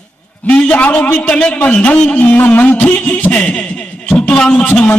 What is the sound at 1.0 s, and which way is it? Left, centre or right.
Music, left.